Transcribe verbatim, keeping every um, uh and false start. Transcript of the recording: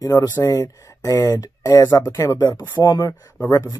You know what I'm saying? And as I became a better performer, my rep-